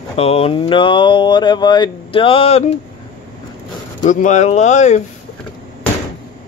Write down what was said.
Oh no, what have I done with my life?